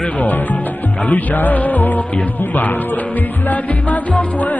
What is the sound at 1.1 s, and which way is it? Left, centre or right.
Music, left.